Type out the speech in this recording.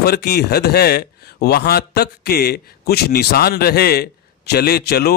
की हद है, वहां तक के कुछ निशान रहे, चले चलो।